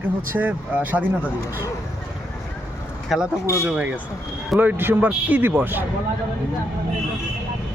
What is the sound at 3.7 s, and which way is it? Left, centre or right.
Speech, right.